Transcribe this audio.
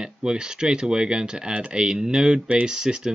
We're straight away going to add a node-based system.